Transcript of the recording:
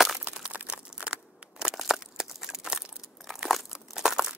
(no speech)